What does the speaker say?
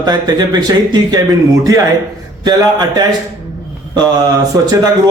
आहेत, त्याच्यापेक्षाही ती कॅबिन मोठी आहे. त्याला अटॅच स्वच्छतागृह.